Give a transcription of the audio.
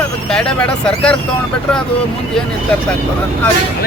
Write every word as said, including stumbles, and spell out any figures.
ಅದಕ್ಕೆ ಬೇಡ ಬೇಡ, ಸರ್ಕಾರಕ್ಕೆ ತೊಗೊಂಡ್ಬಿಟ್ರೆ ಅದು ಮುಂದೆ ಏನು ಇತ್ಯರ್ಥ ಆಗ್ತದ ಆಗ್ತದೆ.